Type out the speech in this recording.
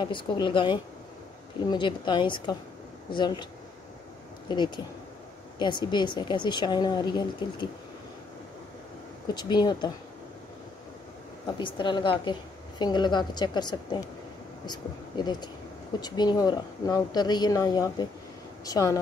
आप इसको लगाएं, फिर मुझे बताएं इसका रिज़ल्ट। ये देखें कैसी बेस है, कैसी शाइन आ रही है हल्की हल्की, कुछ भी नहीं होता। आप इस तरह लगा के फिंगर लगा के चेक कर सकते हैं इसको। ये देखें कुछ भी नहीं हो रहा, ना उतर रही है ना यहाँ पे शान।